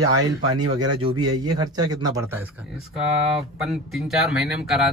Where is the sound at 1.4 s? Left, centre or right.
Centre.